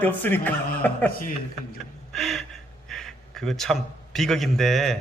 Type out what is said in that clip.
없으니까. 그치. 그거 참 비극인데.